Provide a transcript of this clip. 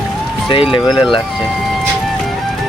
সেই লেভেলের লাগছে।